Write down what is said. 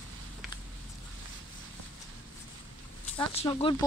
That's not good,